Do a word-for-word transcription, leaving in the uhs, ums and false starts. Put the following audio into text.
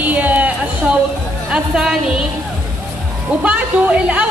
الشوط الثاني وبعده الأول.